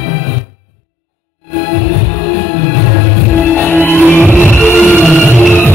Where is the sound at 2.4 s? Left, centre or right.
Left.